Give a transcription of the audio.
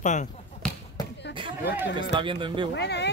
Que está viendo en vivo.